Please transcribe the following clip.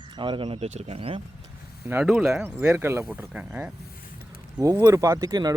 அவரைக்காய் நட்டு வச்சுருக்காங்க. நடுவில் வேர்க்கடலை போட்டிருக்காங்க. ஒவ்வொரு பாத்திக்கும்.